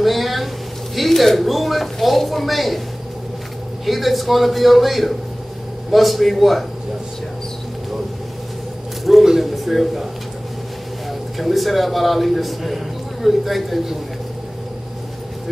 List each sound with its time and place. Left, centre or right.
0.0 s a sound: centre
0.9 s speech: centre
3.8 s speech: centre
9.0 s a man's voice: centre
11.1 s speech: centre